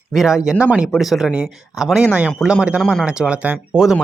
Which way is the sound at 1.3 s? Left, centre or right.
Centre.